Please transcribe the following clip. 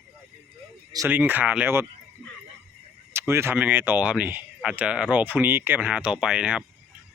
สลิงขาดแล้วก็ ไม่รู้จะทำยังไงต่อครับนี่ อาจจะรอพรุ่งนี้แก้ปัญหาต่อไปนะครับ